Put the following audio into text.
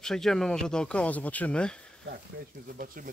Przejdziemy może dookoła, zobaczymy. Tak, przejdźmy, zobaczymy.